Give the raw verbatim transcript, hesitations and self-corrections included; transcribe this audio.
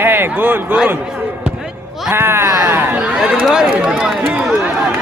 হ্যাঁ, গোল গোল। হ্যাঁ।